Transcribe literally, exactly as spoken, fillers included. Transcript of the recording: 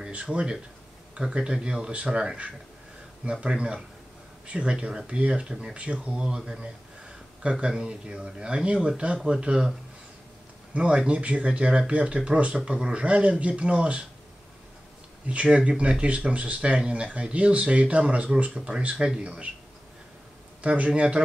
Происходит, как это делалось раньше. Например, психотерапевтами, психологами, как они делали. Они вот так вот, ну, одни психотерапевты просто погружали в гипноз, и человек в гипнотическом состоянии находился, и там разгрузка происходила же. Там же не